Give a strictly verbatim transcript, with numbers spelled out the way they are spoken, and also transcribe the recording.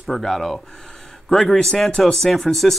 Auto. Gregory Santos, San Francisco.